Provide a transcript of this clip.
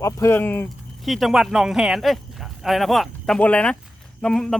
อเพิงที่จังหวัดหนองแหนเอ้ยอะไรนะพ่อตำบลอะไรนะตำ